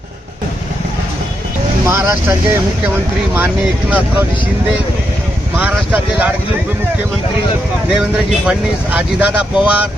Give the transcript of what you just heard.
महाराष्ट्राचे मुख्यमंत्री माननीय एकनाथरावजी शिंदे, महाराष्ट्राचे लाडके उपमुख्यमंत्री देवेंद्रजी फडणवीस, अजितदादा पवार.